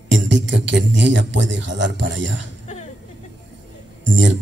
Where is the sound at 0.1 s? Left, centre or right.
Right.